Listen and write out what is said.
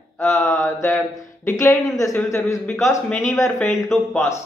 The decline in the civil service because many were failed to pass.